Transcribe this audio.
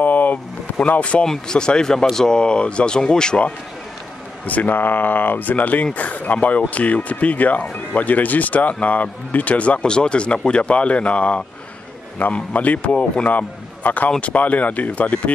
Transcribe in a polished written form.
Kunao form sasa hivi ambazo zazungushwa zina link ambayo ukipiga wajirejista na details zako zote zinakuja pale na malipo, kuna account pale na utalipia.